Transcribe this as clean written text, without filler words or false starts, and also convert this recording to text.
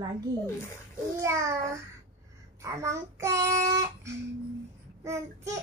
Lagi. Iya. Emang ke nanti.